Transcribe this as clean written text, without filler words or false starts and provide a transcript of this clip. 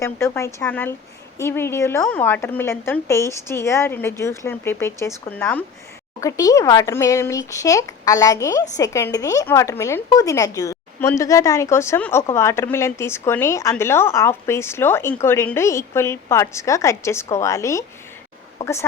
Welcome to my channel. ఈ వీడియోలో water మిలన్తో టేస్టీగా రెండు జ్యూస్లను ప్రిపేర్ చేసుకుందాం. ఒకటి water melon milk shake, అలాగే సెకండ్ది వాటర్ మిలన్ పుదీనా జ్యూస్. ముందుగా దానికోసం ఒక వాటర్ మిలన్ తీసుకొని అందులో హాఫ్ పీస్లో ఇంకో రెండు ఈక్వల్ పార్ట్స్గా కట్ చేసుకోవాలి. ఒక.